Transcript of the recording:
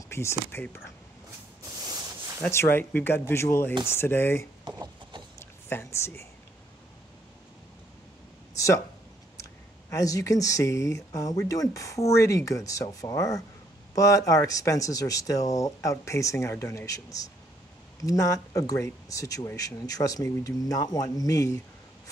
Piece of paper. That's right, we've got visual aids today. Fancy. So, as you can see, we're doing pretty good so far, but our expenses are still outpacing our donations. Not a great situation, and trust me, we do not want me